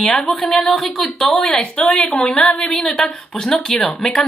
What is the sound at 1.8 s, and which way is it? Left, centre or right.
A woman's voice, left.